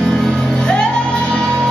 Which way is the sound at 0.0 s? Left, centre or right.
Centre.